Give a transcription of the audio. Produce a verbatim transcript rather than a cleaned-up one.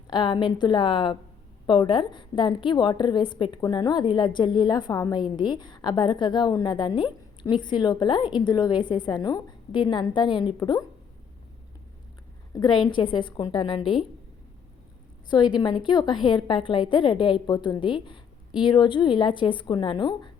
మెంతుల పౌడర్, దానికి వాటర్ వేసి పెట్టుకున్నాను. అది ఇలా జల్లీలా ఫామ్ అయింది. ఆ బరకగా ఉన్నదాన్ని మిక్సీ లోపల ఇందులో వేసేసాను. దీన్ని అంతా నేను ఇప్పుడు గ్రైండ్ చేసేసుకుంటానండి. సో ఇది మనకి ఒక హెయిర్ ప్యాక్లో అయితే రెడీ అయిపోతుంది. ఈరోజు ఇలా చేసుకున్నాను.